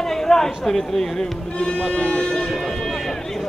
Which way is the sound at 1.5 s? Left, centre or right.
Left.